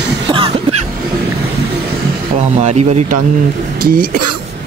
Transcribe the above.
अब हमारी वाली टंकी।